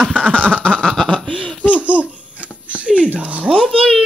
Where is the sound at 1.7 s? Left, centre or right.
Right.